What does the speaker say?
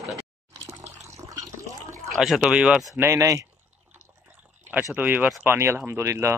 अच्छा तो व्यूअर्स, नहीं नहीं, अच्छा तो व्यूअर्स, पानी अल्हम्दुलिल्लाह।